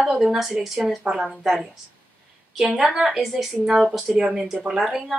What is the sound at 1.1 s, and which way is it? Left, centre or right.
Speech, right.